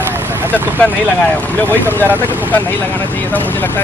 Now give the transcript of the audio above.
अच्छा, तुक्का नहीं लगाया, मैं वही समझा रहा था कि तुक्का नहीं लगाना चाहिए था, मुझे लगता है।